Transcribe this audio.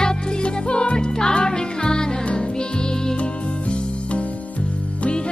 Help to support our economy. We